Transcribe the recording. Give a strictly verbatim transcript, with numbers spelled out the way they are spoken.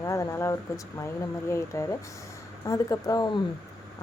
அதனால் அவர் கொஞ்சம் மயங்கின மாதிரி ஆகிட்டார். அதுக்கப்புறம்.